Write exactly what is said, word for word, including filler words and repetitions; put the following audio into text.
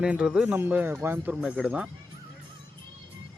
நம்ம கோயம்புத்தூர் மேக்கடு தான்.